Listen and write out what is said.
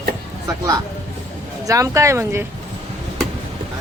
सकला. जाम काय म्हणजे?